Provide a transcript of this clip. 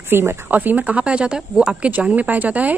Femur. और femur कहाँ पाया जाता है? वो आपके जांघ में पाया जाता है।